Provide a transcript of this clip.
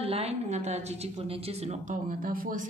ལའིན་ང་ཏང་ཅིག་ཅིག་པོ་ནན་ཅེས་ཨིན་ནོག། ཀ་བོ་ང་ཏང་4